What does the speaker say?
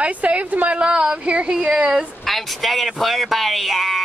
I saved my love. Here he is. I'm stuck in a porta potty.